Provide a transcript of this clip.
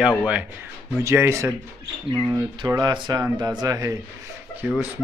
हुआ है। मुझे ऐसा थोड़ा सा अंदाज़ा है कि उसमें।